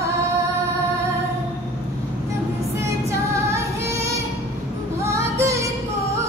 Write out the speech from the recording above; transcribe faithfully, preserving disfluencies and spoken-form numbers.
तुमसे चाहे भागलपुर।